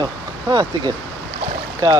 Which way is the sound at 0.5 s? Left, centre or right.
Centre.